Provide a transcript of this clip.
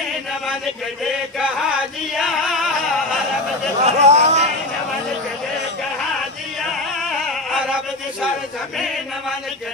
ونڄ کے ݙیکھ حاجیا، عرب دی سرزمین ونڄ کے ݙیکھ حاجیا، عرب دی سرزمین ونڄ کے۔